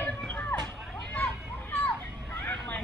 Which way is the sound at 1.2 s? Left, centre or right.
Left.